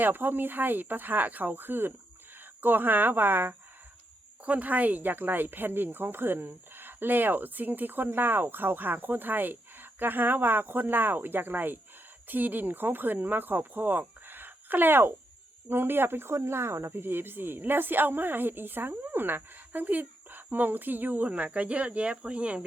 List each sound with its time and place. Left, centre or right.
0.0 s speech: right